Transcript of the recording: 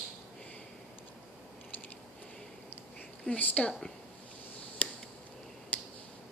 I messed up.